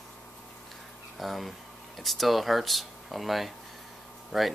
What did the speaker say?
It still hurts on my right.